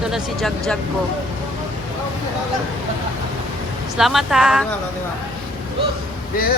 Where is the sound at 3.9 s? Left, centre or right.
Centre.